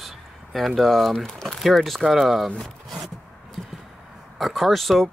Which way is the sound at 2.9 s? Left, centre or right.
Centre.